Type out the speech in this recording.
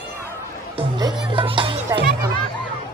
This is a.